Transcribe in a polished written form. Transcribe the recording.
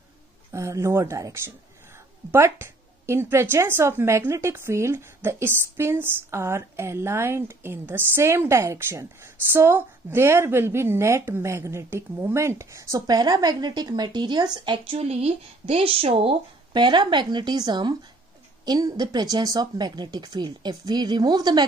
lower direction. But in presence of magnetic field, the spins are aligned in the same direction. So there will be net magnetic moment. So paramagnetic materials actually they show paramagnetism in the presence of magnetic field. If we remove the